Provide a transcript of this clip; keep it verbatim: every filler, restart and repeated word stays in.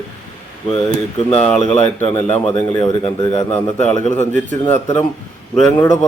നിൽക്കുന്ന ആളുകളായിട്ടാണ് എല്ലാ മതങ്ങളെയും അവർ കണ്ടത്. കാരണം അന്നത്തെ ആളുകൾ സഞ്ചരിച്ചിരുന്ന അത്തരം മൃഗങ്ങളുടെ.